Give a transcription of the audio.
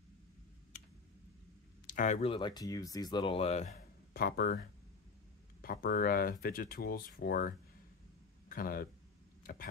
I really like to use these little popper fidget tools for kind of a